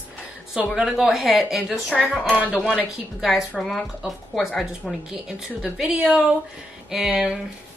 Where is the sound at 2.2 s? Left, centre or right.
Right.